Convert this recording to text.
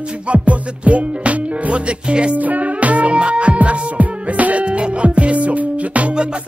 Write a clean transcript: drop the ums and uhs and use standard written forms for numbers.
Tu vas poser trop, trop de questions sur ma nation. Mais cette condition, je trouve pas.